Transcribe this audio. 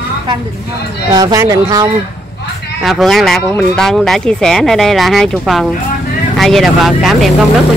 Phan Đình Thông, phường An Lạc, quận Bình Tân đã chia sẻ nơi đây là 20 phần. A Di Đà Phật, cảm niệm công đức của.